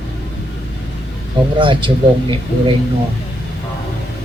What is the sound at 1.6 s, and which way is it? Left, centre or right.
Speech, right.